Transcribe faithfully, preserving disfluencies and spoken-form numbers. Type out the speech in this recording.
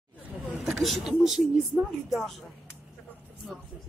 Так еще-то мы же и не знали даже.